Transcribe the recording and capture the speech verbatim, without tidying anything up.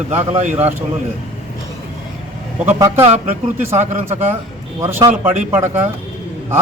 దాఖలా ఈ రాష్ట్రంలో లేదు. ఒక పక్క ప్రకృతి సహకరించక, వర్షాలు పడి పడక.